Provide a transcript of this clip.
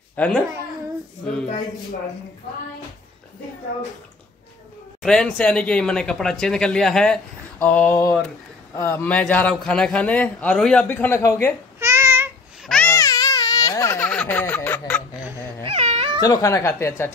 है ना। फ्रेंड्स यानी कि मैंने कपड़ा चेंज कर लिया है और मैं जा रहा हूँ खाना खाने। आरोही आप भी खाना खाओगे? हाँ। चलो खाना खाते हैं। अच्छा।